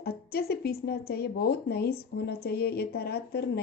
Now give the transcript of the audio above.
अच्छे से पीसना चाहिए, बहुत नाइस होना चाहिए। ये तरह।